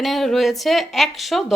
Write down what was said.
রয়েছে 100।